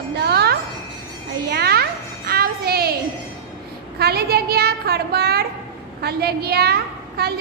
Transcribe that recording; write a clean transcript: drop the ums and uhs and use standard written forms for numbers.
શબ્દ અહીંયા આવશે. ખાલી જગ્યા ખળબળ, ખાલી જગ્યા ખાલી.